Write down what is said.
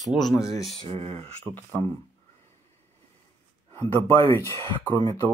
Сложно здесь что-то там добавить, кроме того,